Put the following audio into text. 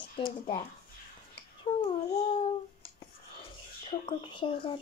Sonra çok kötü şeyler.